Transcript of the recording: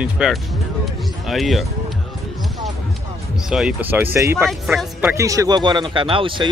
De perto. Aí, ó. Isso aí, pessoal. Isso aí, pra quem chegou agora no canal, isso aí.